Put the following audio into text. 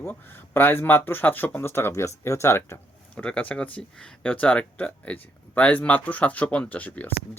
Price মাত্র 750 টাকা viewers. এ হচ্ছে আরেকটা, ওটার কাছাকাছি। এ হচ্ছে আরেকটা, এই যে প্রাইস মাত্র 750 ভিউয়ার্স।